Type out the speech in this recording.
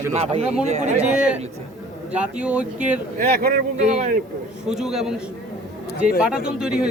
আমরা মনে করি যে জাতীয় ঐক্যের সুযোগ এবং যে পাটাতন তৈরি হয়েছে।